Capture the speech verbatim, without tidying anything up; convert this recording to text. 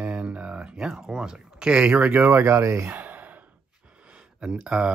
And uh, yeah, hold on a second. Okay, here I go. I got a, an, uh,